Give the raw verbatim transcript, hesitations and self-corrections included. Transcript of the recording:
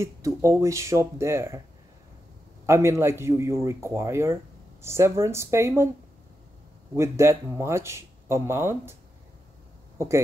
To always shop there. I mean, like you you require severance payment with that much amount. Okay.